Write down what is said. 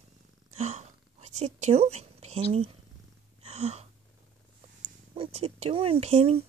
Oh, what's it doing, Penny? Oh, what's it doing, Penny?